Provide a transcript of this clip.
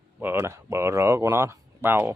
Bợ nè, bợ rỡ của nó bao.